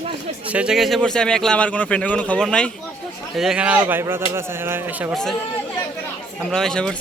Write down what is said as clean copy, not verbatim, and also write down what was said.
সেই জায়গায় এসে পড়ছি আমি একলা, আমার কোনো ফ্রেন্ডের কোনো খবর নাই। এই যে এখানে আরো ভাই ব্রাদার আছে, এরা এসে পড়ছে, আমরা এসে পড়ছি।